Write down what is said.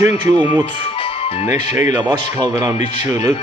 Çünkü umut neşeyle baş kaldıran bir çığlık.